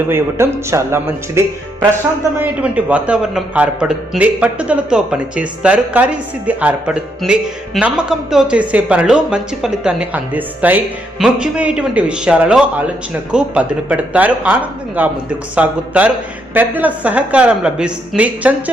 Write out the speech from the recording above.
ఇవ్వటం చాలా మంచిది. ప్రశాంతమైనటువంటి వాతావరణం ఏర్పడుతుంది. పట్టుదలతో పనిచేస్తారు. కార్యసిద్ధి ఏర్పడుతుంది. నమ్మకంతో చేసే పనులు మంచి ఫలితాన్ని అందిస్తాయి. ముఖ్యమైనటువంటి విషయాలలో ఆలోచనకు పదును పెడతారు. ఆనందంగా ముందుకు సాగుతారు. పెద్దల సహకారం లభిస్తుంది.